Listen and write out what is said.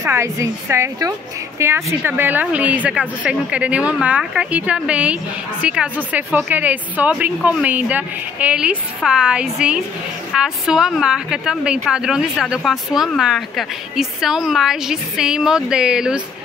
Fazem, certo? Tem assim também ela lisa, caso vocês não queiram nenhuma marca. E também, se caso você for querer sobre encomenda, eles fazem a sua marca também padronizada com a sua marca. E são mais de 100 modelos.